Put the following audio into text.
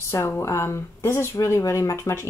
So this is really, really much, much